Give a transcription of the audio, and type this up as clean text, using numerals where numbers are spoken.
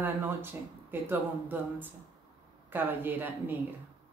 Noche de tu abundancia, cabellera negra.